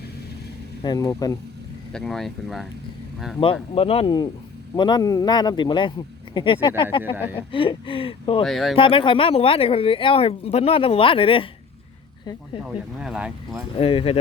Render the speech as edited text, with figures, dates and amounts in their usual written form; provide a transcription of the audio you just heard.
แม่นหมู่เพิ่น จักหน่อยเพิ่นว่ามา บ่นอนหน้าน้ำติมื้อแลง เสียดายเสียดาย โอ้ ไว้ ถ้าแม่นข่อยมาเมื่อวานนี่ข่อยแอลให้เพิ่นนอนนำเมื่อวานนี่เด้ เจ้าอยากมาหลาย เออเขา